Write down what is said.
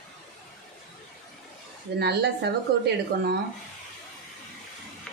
இது நல்லா செவக்க விட்டு எடுக்கணும்.